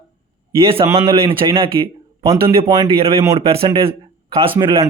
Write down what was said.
ఏ సంబంధం లేని చైనాకి 19.23% కాశ్మీర్ ల్యాండ్.